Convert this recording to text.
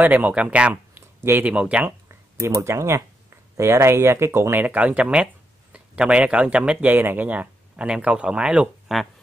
Ở đây màu cam cam, dây thì màu trắng, dây màu trắng nha. Thì ở đây cái cuộn này nó cỡ 100 m, trong đây nó cỡ 100 m dây này cả nhà, anh em câu thoải mái luôn ha.